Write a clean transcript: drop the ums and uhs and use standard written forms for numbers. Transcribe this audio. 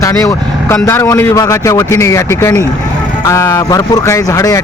Thane Kandhar one विभागाच्या वतीने या ठिकाणी भरपूर काही झाडं या.